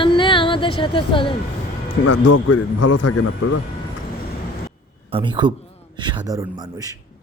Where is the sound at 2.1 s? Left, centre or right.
Left.